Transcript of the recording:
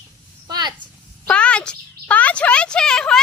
5। 5, 5 হয়েছে।